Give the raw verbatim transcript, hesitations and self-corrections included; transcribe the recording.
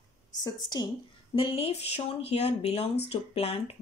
Sixteen. The leaf shown here belongs to plant.